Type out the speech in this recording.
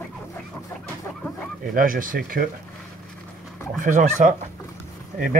Et là, je sais que en faisant ça, eh bien,